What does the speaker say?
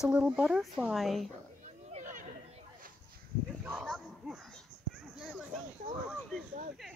A little butterfly.